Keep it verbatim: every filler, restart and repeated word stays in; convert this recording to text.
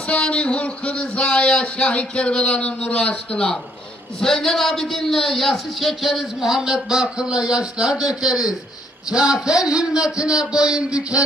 Sani Hulkı Rıza'ya, Şah-ı Kerbela'nın nuru aşkına. Zeynel Abidin'le yası çekeriz, Muhammed Bakır'la yaşlar dökeriz. Cafer hürmetine boyun bükeriz.